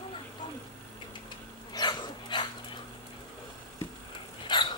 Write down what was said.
Kom.